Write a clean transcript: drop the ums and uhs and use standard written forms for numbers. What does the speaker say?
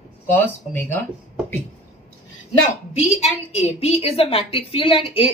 Cos omega t. Now, B and A. B is the magnetic field and A